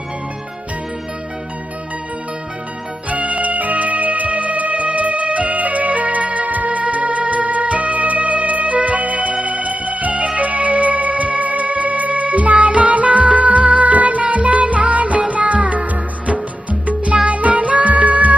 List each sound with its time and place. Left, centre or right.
3.1 s music: right
16.8 s music: right